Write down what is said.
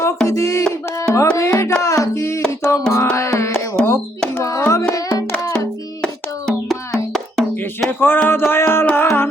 ভক্তি ভাবে ডাকি তোমায়, ভক্তি ভাবে ডাকি তোমায়। এসে করা দয়াল।